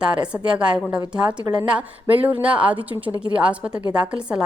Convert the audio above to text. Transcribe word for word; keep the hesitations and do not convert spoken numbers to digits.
ಸದ್ಯ ಗಾಯಗೊಂಡ ವಿದ್ಯಾರ್ಥಿಗಳನ್ನ ಬೆಳ್ಳೂರಿನ ಆದಿಚುಂಚನಗಿರಿ ಆಸ್ಪತ್ರೆಗೆ ದಾಖಲಿಸಲಾಗಿದೆ.